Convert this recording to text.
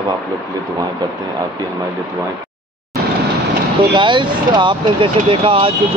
आप लोग के लिए दुआएं करते हैं, आप भी हमारे लिए दुआएं। तो गाइस आपने जैसे देखा आज जो।